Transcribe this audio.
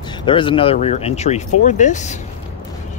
There is another rear entry for this.